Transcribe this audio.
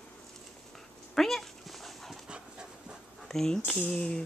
Bring it. Thank you.